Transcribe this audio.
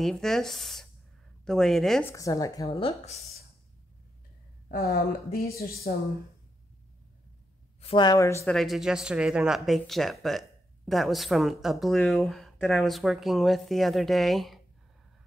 Leave this the way it is because I like how it looks. These are some flowers that I did yesterday. They're not baked yet, but that was from a blue that I was working with the other day.